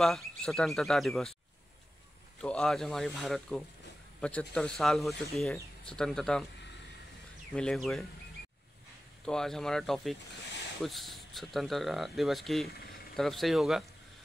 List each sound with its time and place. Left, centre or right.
0.0 s speech: centre
2.4 s speech: centre
7.5 s speech: centre
9.2 s speech: centre
12.6 s vehicle: left
13.1 s speech: centre